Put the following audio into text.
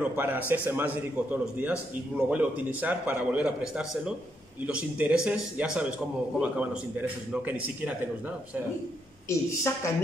Para hacerse más rico todos los días y lo vuelve a utilizar para volver a prestárselo. Y los intereses, ya sabes cómo acaban los intereses, ¿no? Que ni siquiera te los da. O sea. Et chaque année,